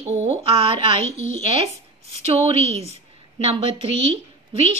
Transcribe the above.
Stories. Number 3, we